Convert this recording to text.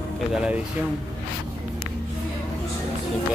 Queda la edición. Así que.